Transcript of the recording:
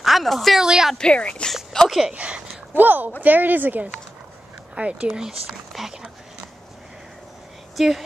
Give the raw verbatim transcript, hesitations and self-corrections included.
I'm a Oh. Fairly Odd Parent. Okay. Whoa, there it is again. All right, dude, I need to start packing up. Dude.